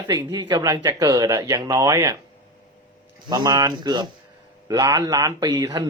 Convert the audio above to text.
สิ่งที่กำลังจะเกิดอ่ะ อย่างน้อยอ่ะ ประมาณเกือบ ล้านล้านปีท่าน